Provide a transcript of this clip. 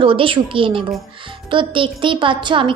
রোদে শুকিয়ে নেব। তো দেখতেই পাচ্ছ আমি।